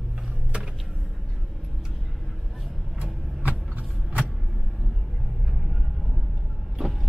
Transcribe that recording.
(no speech)